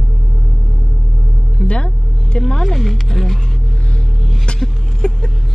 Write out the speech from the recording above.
Да? Ти маминий, Альон?